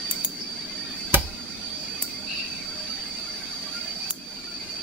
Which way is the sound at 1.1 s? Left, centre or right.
Right.